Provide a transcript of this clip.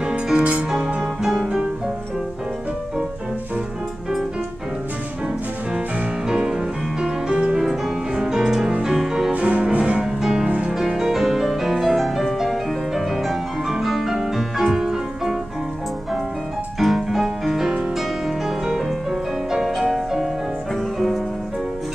(no speech)